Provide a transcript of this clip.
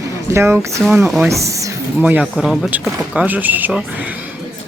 Для аукціону. Ось моя коробочка, покажу, що.